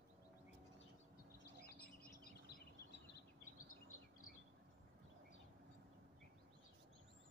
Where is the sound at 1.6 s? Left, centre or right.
Left.